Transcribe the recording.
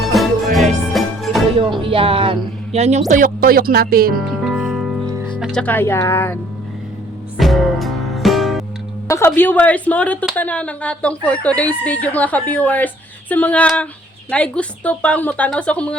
Viewers, ito yung yan. Yan yung tuyok-tuyok natin. At saka yan. So, mga ka-viewers, mao to tanan ang atong for today's video, mga ka-viewers. Sa mga naay gusto pang motanaw sa akong mga